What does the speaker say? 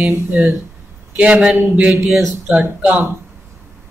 Name is kmnbts.com.